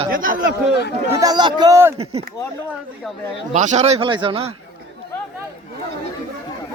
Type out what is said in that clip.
বাসারাই ফেলাইছ না?